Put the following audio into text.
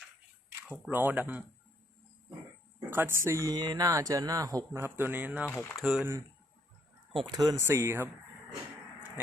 หกล้อดำคัสซีน่าจะหน้า6นะครับ ตัวนี้หน้า6 turn 6 turn 4ครับ